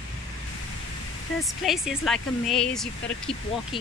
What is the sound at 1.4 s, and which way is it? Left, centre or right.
Speech, centre.